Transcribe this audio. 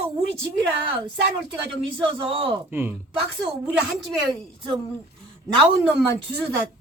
우리 집이라 싸놓을 데가 좀 있어서 박스 우리 한 집에 좀 나온 놈만 주워다.